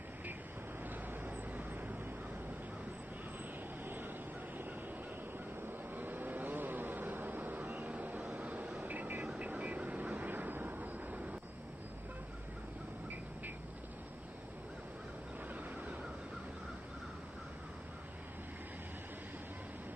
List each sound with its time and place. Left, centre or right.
0.8 s vehicle: right
3.8 s vehicle: right
5.9 s vehicle: right